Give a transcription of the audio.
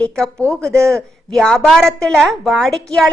கிடைக்க போகுது. வியாபாரத்துல வாடிக்கையாளர்.